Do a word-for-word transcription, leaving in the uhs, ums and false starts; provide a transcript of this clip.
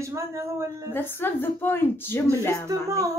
يجمعنا هو ال- That's not the point جملة. Justement.